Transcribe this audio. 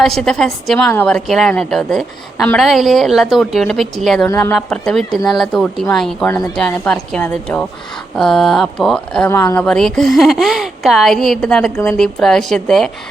പ്രാവശ്യത്തെ ഫസ്റ്റ് മാങ്ങ പറിക്കലാണ് കേട്ടോ അത്. നമ്മുടെ കയ്യിൽ ഉള്ള തോട്ടി കൊണ്ട് പറ്റില്ല, അതുകൊണ്ട് നമ്മൾ അപ്പുറത്തെ വീട്ടിൽ നിന്നുള്ള തോട്ടി വാങ്ങിക്കൊണ്ടുവന്നിട്ടാണ് പറിക്കണത് കേട്ടോ. അപ്പോൾ മാങ്ങ പറിയൊക്കെ കാര്യമായിട്ട് നടക്കുന്നുണ്ട് ഇപ്രാവശ്യത്തെ.